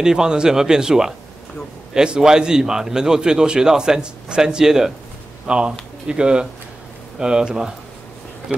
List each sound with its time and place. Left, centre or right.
0.0 s a man's voice: centre